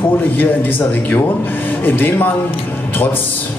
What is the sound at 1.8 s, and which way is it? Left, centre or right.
Speech, left.